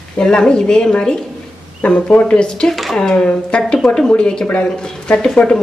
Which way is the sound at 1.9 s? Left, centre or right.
Left.